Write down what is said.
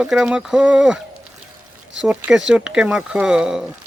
করে মাখো, চটকে চটকে মাখো।